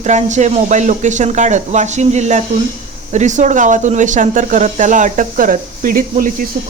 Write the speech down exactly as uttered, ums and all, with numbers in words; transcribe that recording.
मित्रांचे mobile location काढत वाशिम जिल्ह्यातून रिसोड गावातून वेषांतर करत त्याला अटक करत पीडित मुलीची सुख.